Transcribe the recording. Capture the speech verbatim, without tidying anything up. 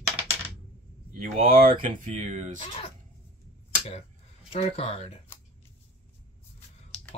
You are confused. Okay. Draw a card.